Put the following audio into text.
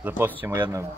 Zaposlit ćemo jednog.